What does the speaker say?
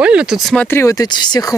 Прикольно тут, смотри, вот эти все.